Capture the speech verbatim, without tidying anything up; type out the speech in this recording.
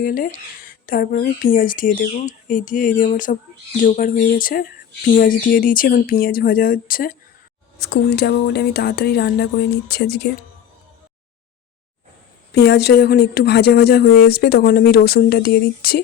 গেলে তারপর আমি পেঁয়াজ দিয়ে দেবো। এই দিয়ে এই দিয়ে আমার সব জোগাড় হয়ে গেছে। পেঁয়াজ দিয়ে দিয়েছি, এখন পেঁয়াজ ভাজা হচ্ছে। স্কুল যাবো বলে আমি তাড়াতাড়ি রান্না করে নিচ্ছি আজকে। পেঁয়াজটা যখন একটু ভাজা ভাজা হয়ে আসবে তখন আমি রসুনটা দিয়ে দিচ্ছি।